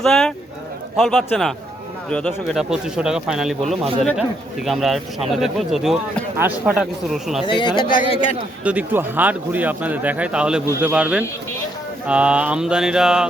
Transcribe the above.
যায় ফল পাচ্ছে না। প্রিয় দর্শক, এটা 2500 টাকা ফাইনালি বললো মাঝারিটা। ঠিক, আমরা আর একটু সামনে দেখবো, যদিও আশফাটা কিছু রসুন আছে এখানে। যদি একটু হাট ঘুরিয়ে আপনাদের দেখাই তাহলে বুঝতে পারবেন আমদানিরা।